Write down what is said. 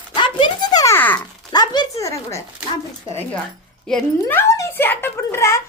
நான் பிரிச்சு தரேன், நான் பிரிச்சு தரேன் கூட, நான் பிரிச்சு தரேன். இங்க வா. என்ன நீ சேட்டை பண்ற?